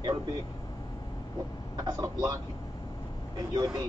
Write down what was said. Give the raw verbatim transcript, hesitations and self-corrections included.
Arabic, that's gonna block you and your deen.